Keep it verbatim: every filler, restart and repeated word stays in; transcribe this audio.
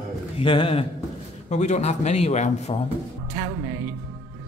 Yeah. Well, we don't have many where I'm from. Tell me.